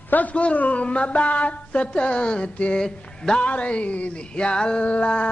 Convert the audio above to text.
فاذكر مباستتي دارين يا الله.